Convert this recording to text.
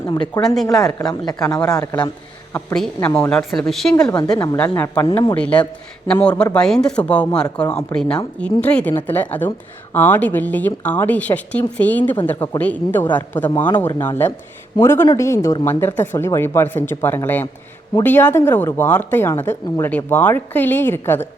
நம்முடைய குழந்தைங்களாக இருக்கலாம், இல்லை கணவராக இருக்கலாம். அப்படி நம்மளால் சில விஷயங்கள் வந்து நம்மளால் பண்ண முடியல, நம்ம ஒரு மாதிரி பயந்த சுபாவமாக இருக்கிறோம் அப்படின்னா இன்றைய தினத்தில் அதுவும் ஆடி வெள்ளியும் ஆடி சஷ்டியும் சேர்ந்து வந்திருக்கக்கூடிய இந்த ஒரு அற்புதமான ஒரு நாளில் முருகனுடைய இந்த ஒரு மந்திரத்தை சொல்லி வழிபாடு செஞ்சு பாருங்களேன். முடியாதுங்கிற ஒரு வார்த்தையானது உங்களுடைய வாழ்க்கையிலே இருக்காது.